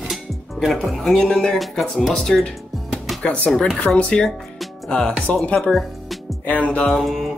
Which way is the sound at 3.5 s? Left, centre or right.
Centre.